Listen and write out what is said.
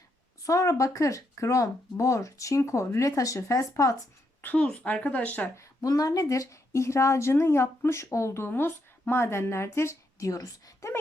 Sonra bakır, krom, bor, çinko, lüle taşı, felspat, tuz arkadaşlar. Bunlar nedir? İhracını yapmış olduğumuz madenlerdir diyoruz. Demek